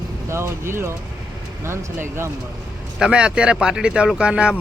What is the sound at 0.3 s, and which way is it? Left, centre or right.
Speech, right.